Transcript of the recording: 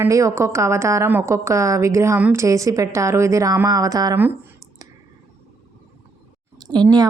అండి, ఒక్కొక్క అవతారం ఒక్కొక్క విగ్రహం చేసి పెట్టారు. ఇది రామ అవతారం. ఎన్ని.